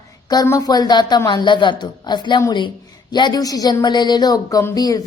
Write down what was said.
कर्मफलदाता मानला जातो असल्यामुळे या दिवशी जन्मलेले लोक गंभीर.